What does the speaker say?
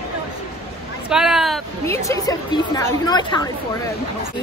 Squad up. Me and Chase have beef now, even though I counted for him.